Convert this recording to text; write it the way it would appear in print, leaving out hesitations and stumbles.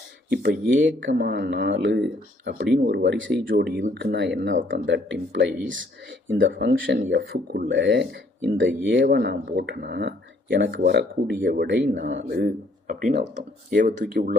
இப்போ ஏ கமா 4 அப்படின்னு ஒரு வரிசை ஜோடி இருக்குன்னா என்ன அர்த்தம்? That implies இந்த ஃபங்க்ஷன் எஃப்க்குள்ளே இந்த ஏவை நான் போட்டேன்னா எனக்கு வரக்கூடிய விடை 4 அப்படின்னு அர்த்தம். ஏவை தூக்கி உள்ளே.